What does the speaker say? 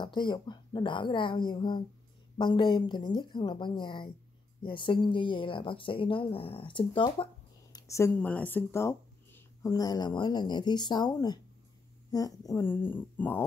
Tập thể dục nó đỡ đau nhiều hơn. Ban đêm thì nó nhức hơn là ban ngày. Và sưng như vậy là bác sĩ nói là sưng tốt á, sưng mà là sưng tốt. Hôm nay là mới là ngày thứ 6 nè. Mình mổ.